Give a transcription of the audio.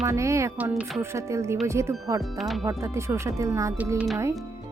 মানে এখন সরষা তেল দিব, যেহেতু ভর্তাতে সরষা তেল না দিলেই নয়।